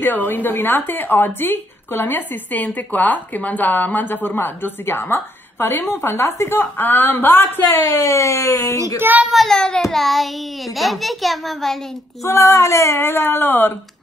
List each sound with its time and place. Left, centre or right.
0.0 s a woman's voice: left
7.9 s speech: left
9.0 s a child's voice: right
9.3 s child singing: centre
12.3 s a woman's voice: left